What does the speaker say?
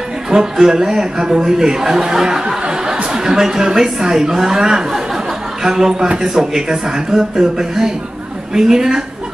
พวกเกลือแร่คาร์โบไฮเดรตอะไรอะ ทำไมเธอไม่ใส่มาล่ะ ทางโรงพยาบาลจะส่งเอกสารเพิ่มเติมไปให้ มีงี้ด้วยนะ